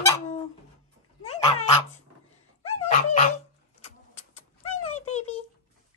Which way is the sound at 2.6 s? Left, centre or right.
Centre.